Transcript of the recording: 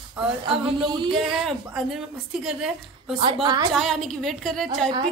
और अब हम लोग उठ गए हैं, अंदर में मस्ती कर रहे हैं। बस सुबह चाय आने की वेट कर रहे हैं, चाय।